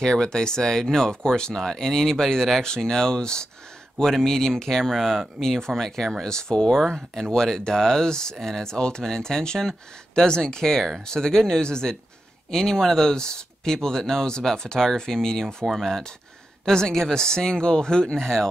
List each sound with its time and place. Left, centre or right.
0.0 s speech: centre
15.4 s speech: centre
15.8 s speech: centre